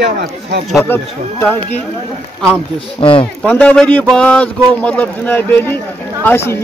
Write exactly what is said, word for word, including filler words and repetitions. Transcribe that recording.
मतलब टांकी आमतिस। पंद्रह वरी बाद गो मतलब जनाब अली।